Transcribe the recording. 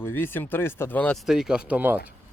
8300, 12 рік, автомат.